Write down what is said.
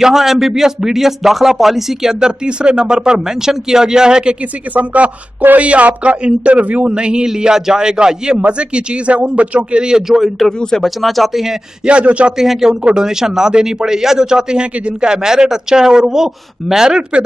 यहाँ MBBS BDS दाखिला policy के अंदर तीसरे नंबर पर मेंशन किया गया है कि किसी किस्म का कोई आपका इंटरव्यू नहीं लिया जाएगा। ये मजे की चीज है उन बच्चों के लिए जो इंटरव्यू से बचना चाहते हैं या जो चाहते हैं कि उनको डोनेशन ना देनी पड़े या जो चाहते हैं कि जिनका मेरिट अच्छा है और वो मेरिट पे।